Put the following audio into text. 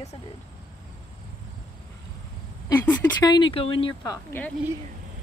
Yes, I did. Is it trying to go in your pocket? Yeah.